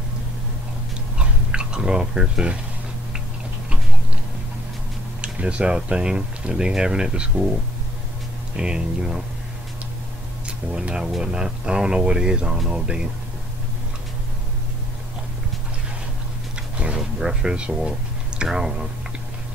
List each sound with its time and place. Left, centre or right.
1.1 s a sound: centre
5.2 s speech: right
8.5 s speech: centre
10.4 s speech: centre
16.7 s a sound: right
17.2 s speech: centre